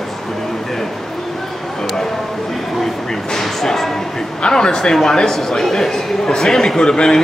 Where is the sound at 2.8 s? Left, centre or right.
Centre.